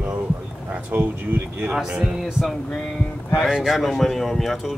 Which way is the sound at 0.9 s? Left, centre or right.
Right.